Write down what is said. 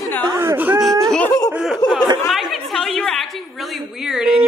No. I could tell you were acting really weird and you